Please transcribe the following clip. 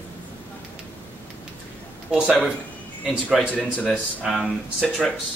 Also, we've integrated into this Citrix.